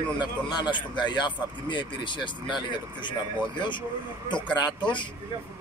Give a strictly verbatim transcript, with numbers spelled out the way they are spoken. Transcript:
Από τον Άννα στον Καϊάφα, από τη μία υπηρεσία στην άλλη για το ποιος είναι αρμόδιος. Το κράτος.